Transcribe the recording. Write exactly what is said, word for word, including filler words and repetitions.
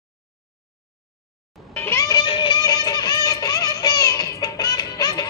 (no speech)